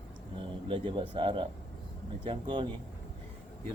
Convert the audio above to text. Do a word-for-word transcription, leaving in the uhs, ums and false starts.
Uh, belajar bahasa Arab. Macam kau ni.